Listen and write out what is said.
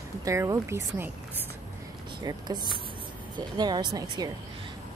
There will be snakes here because there are snakes here.